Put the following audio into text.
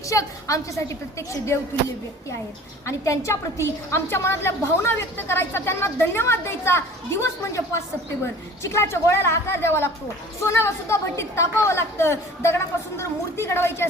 शिक्षक आमच्यासाठी प्रत्यक्ष देवतुल्य व्यक्ती आहेत आणि त्यांच्याप्रती आमच्या मनातल्या भावना व्यक्त करायचा, त्यांना धन्यवाद द्यायचा दिवस म्हणजे 5 सप्टेंबर. चिखलाच्या गोळ्याला आकार द्यावा लागतो, सोन्याला सुद्धा भट्टीत तापावं लागतं. दगडापासून जर मूर्ती घडवायची.